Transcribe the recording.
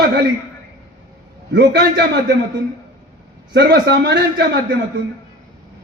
खाली लोकांच्या माध्यमातून, सर्वसामान्यांच्या माध्यमातून.